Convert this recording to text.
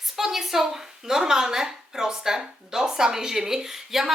Spodnie są normalne, proste, do samej ziemi. Ja mam